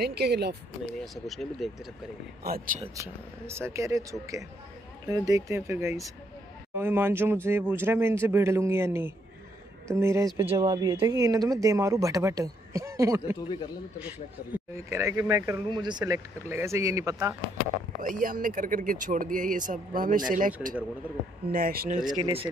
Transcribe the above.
इनके खिलाफ? नहीं, ऐसा कुछ नहीं, अभी देखते सब करेंगे। अच्छा, सर कह रहे it's okay, चलो देखते हैं फिर गाइस। और हिमांशु मुझसे ये पूछ रहा है मैं इनसे भिड़ लूँगी या नहीं, तो मेरा इस पे जवाब ये था कि इन्हें तो मैं दे मारूँ भट भट। तू भी कर ले, मैं तेरे को सिलेक्ट कर लूँ। ये कह रहा है कि मैं कर लूँ, मुझे सेलेक्ट कर लेगा, ऐसे ये नहीं पता भैया हमने कर करके छोड़ दिया ये सब। हमें सेलेक्ट करूँगा ना तेरे को। नेशनल्स के लिए।